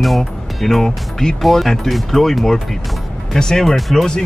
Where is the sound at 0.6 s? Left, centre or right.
Centre.